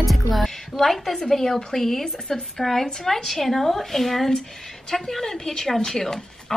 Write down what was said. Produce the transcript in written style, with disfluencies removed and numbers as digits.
Like this video, please. Subscribe to my channel and check me out on Patreon too.